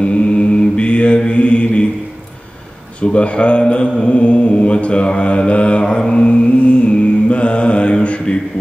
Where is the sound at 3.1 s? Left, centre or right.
Left.